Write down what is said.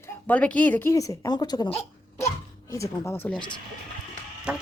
বলবে কি যে কি হয়েছে, এমন করছো কেন? এই যে বাবা চলে আসছে।